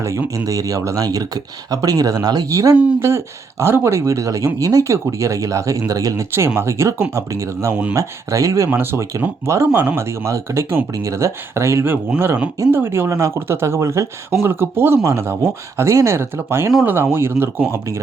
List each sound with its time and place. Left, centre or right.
0.3 s speech: right
6.3 s speech: right
7.7 s speech: centre
7.9 s speech: right
8.7 s speech: right